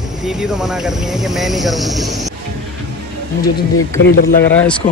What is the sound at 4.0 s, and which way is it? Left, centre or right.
Speech, left.